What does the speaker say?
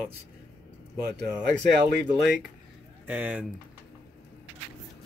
But like I say, I'll leave the link, and